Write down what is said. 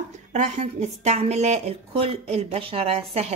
راح نستعمله لكل البشرة، سهل.